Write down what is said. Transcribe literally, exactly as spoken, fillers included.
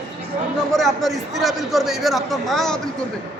তিন নম্বরে আপনার স্ত্রী আপিল করবে, ইভেন আপনার মা আপিল করবে।